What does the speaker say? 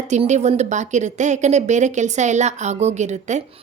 ತಿಂಡಿ ಒಂದು ಬಾಕಿ ಇರುತ್ತೆ, ಯಾಕಂದರೆ ಬೇರೆ ಕೆಲಸ ಎಲ್ಲ ಆಗೋಗಿರುತ್ತೆ.